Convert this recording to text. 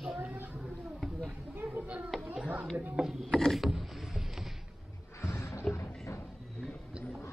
Я підійду.